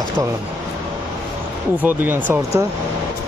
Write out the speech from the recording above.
Shaftoli. UFO degan sorti.